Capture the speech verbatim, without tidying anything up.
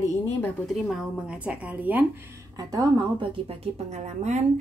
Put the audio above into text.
Ini Mbah Putri mau mengajak kalian atau mau bagi-bagi pengalaman.